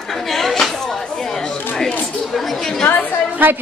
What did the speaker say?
Hi.